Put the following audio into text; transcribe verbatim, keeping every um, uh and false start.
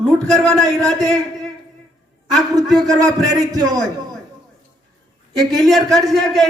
લૂંટ કરવાના ઈરાદે આ કૃત્યો કરવા પ્રેરિત થયો હોય. એ ક્લિયર કટ છે કે.